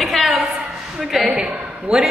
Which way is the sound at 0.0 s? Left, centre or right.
Centre.